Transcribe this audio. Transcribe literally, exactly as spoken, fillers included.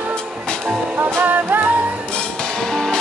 On my right.